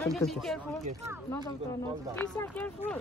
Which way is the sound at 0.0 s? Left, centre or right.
Centre.